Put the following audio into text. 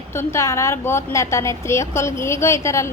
এত্তুন তো আঁরার বউত নেতা নেত্রী অক্কল গিয়ে গই, ইতারার।